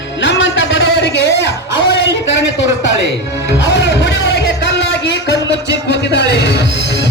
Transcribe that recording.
ನಮ್ಮಂತ ಬಡವರಿಗೆ ಅವರಲ್ಲಿ ಕರುಣೆ ತೋರಿಸ್ತಾಳೆ. ಅವರ ಗುಡಿ ಒಳಗೆ ಕಲ್ಲಾಗಿ ಕಣ್ಮುಚ್ಚಿ ಕೂತಿದ್ದಾಳೆ.